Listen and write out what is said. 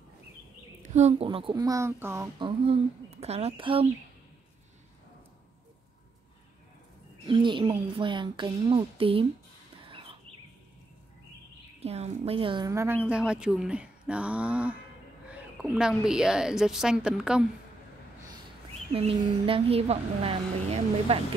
Hương của nó cũng có hương khá là thơm. Nhị màu vàng, cánh màu tím. Bây giờ nó đang ra hoa chùm này. Đó, cũng đang bị rệp xanh tấn công. Mình đang hy vọng là mấy bạn.